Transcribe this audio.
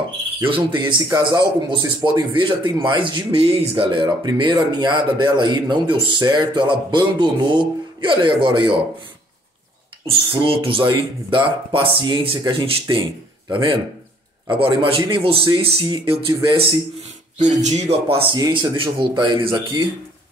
Eu juntei esse casal, como vocês podem ver, já tem mais de mês, galera. A primeira ninhada dela aí não deu certo, ela abandonou. E olha aí agora aí, ó, os frutos aí da paciência que a gente tem, tá vendo? Agora, imaginem vocês se eu tivesse perdido a paciência. Deixa eu voltar eles aqui.